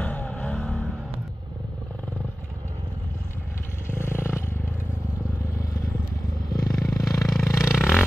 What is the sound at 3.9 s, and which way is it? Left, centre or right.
Vehicle, left.